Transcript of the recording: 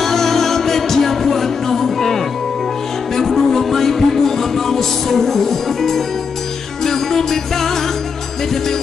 Medi aboa no. Mehunu wɔ man bi mu mama wo so. Mehunu me ba mede me.